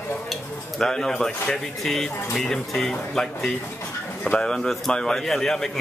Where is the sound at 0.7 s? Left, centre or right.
Centre.